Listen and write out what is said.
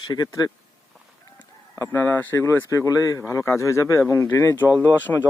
সেক্ষেত্রে আপনারা সেগুলো স্প্রে করলেই ভালো কাজ হয়ে যাবে। এবং ড্রেনে জল দেওয়ার সময় জল